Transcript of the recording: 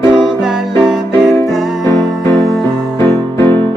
Toda la verdad.